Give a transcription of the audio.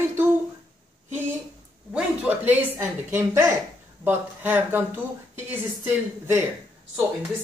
To, he went to a place and came back, but have gone to, he is still there. So in this